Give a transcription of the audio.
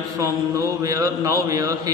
From nowhere.